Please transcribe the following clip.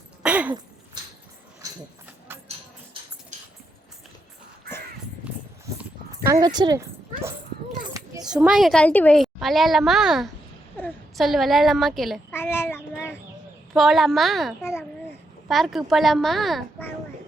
அங்கே வச்சிரு. சும்மா இங்கே கழட்டி வை. விளையாடலாமா சொல்லு, விளையாடலாமா கேளு. போலாமா? பார்க்குக்கு போலாமா?